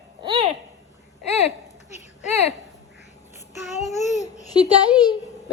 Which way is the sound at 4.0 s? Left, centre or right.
Left.